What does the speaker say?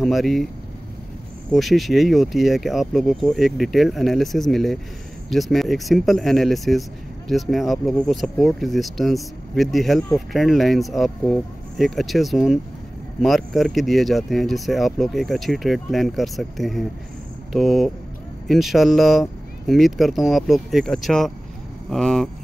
हमारी कोशिश यही होती है कि आप लोगों को एक डिटेल्ड एनालिसिस मिले, जिसमें एक सिंपल एनालिसिस, जिसमें आप लोगों को support resistance with the help of trend lines आपको एक अच्छे जोन मार्क करके दिए जाते हैं, जिससे आप लोग एक अच्छी ट्रेड प्लान कर सकते हैं। तो इंशाअल्लाह उम्मीद करता हूँ आप लोग एक अच्छा।